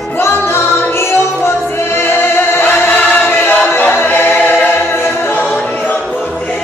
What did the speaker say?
Bwana niongoze.